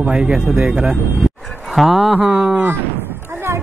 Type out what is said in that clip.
भाई कैसे देख रहा है। हाँ हाँ।